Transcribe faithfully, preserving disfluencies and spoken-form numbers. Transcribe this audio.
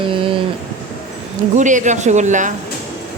গুড়ের রসগোল্লা।